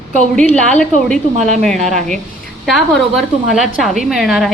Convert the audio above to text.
कवडी, लाल कवडी तुम्हाला मिळणार आहे. त्याबरोबर तुम्हाला चावी मिळणार आहे.